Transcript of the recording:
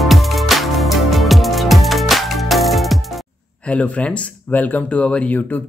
Hello friends, welcome to our YouTube.